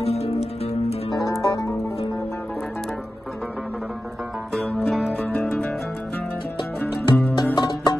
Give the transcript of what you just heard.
(no speech)